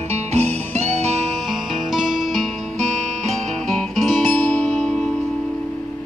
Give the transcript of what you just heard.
(no speech)